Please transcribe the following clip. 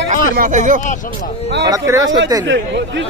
আজকের মাছ আইছো হঠাৎ করে মাছ করতে আইলো।